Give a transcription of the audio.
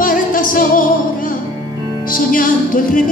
Partas ahora, soñando el regreso.